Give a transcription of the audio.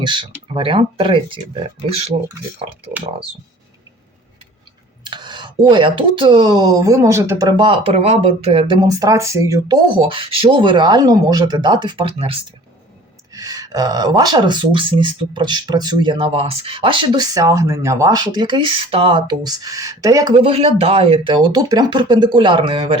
Варіант третій, де вийшло дві карти одразу. Ой, а тут ви можете привабити демонстрацією того, що ви реально можете дати в партнерстві. Ваша ресурсність тут працює на вас, ваші досягнення, ваш от якийсь статус, те, як ви виглядаєте. Отут прям перпендикулярний варіант.